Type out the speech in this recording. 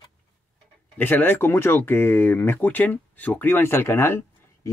Les agradezco mucho que me escuchen, suscríbanse al canal.